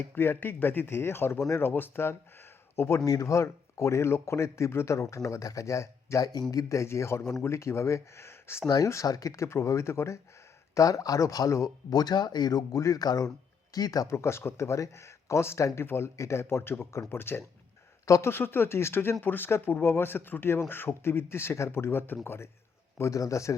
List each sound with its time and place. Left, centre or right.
0.1 s a man's voice: left
3.0 s speech: left
6.5 s speech: left
8.6 s speech: left
9.0 s speech: left
10.8 s speech: left
11.9 s speech: left
14.1 s speech: left
18.0 s speech: left
18.3 s speech: left
23.0 s speech: left